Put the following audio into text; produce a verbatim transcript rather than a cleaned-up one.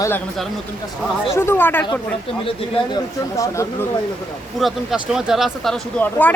লাগে না, যারা নতুন কাস্টমার আছে শুধু অর্ডার করবেন। তারা প্রোডাক্টটা মিলে দেখে নিতে পারবে, সমস্যা না। আর পুরাতন কাস্টমার যারা আছে তারা শুধু অর্ডার।